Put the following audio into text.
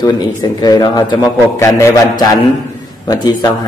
ຕູນອີກເຊັ່ນເຄີຍເນາະ. ເຮົາຈະມາພົບກັນໃນວັນຈັນ ວັນທີ